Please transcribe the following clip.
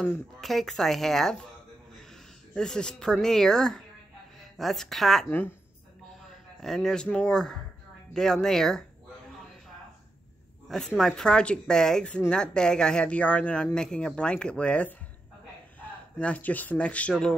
Cakes I have. This is Premier. That's cotton. And there's more down there. That's my project bags. In that bag I have yarn that I'm making a blanket with. And that's just some extra little